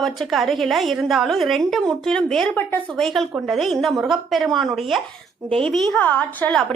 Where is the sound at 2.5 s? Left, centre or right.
Left.